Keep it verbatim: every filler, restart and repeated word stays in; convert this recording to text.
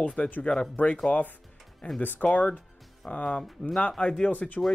That you gotta break off and discard. Um, not ideal situation.